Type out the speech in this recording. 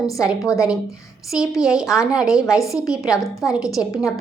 సరిపోదని CPI ఆనాడే YCP ప్రభుత్వానికి చెప్పిన.